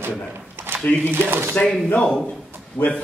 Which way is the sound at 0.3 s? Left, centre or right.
Right.